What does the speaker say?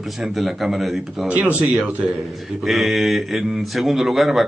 Presente en la Cámara de Diputados. ¿Quién lo sigue a usted, diputado? En segundo lugar va